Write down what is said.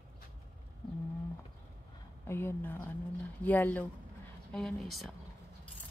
Ayan na, ano na, yellow. Ayan na isa.